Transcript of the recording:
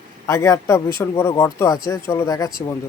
আগে একটা ভীষণ বড় গর্ত আছে, চলো দেখাচ্ছি বন্ধু।